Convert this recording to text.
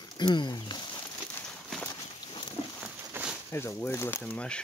There's a weird looking mushroom.